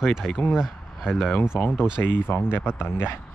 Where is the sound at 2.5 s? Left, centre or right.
Left.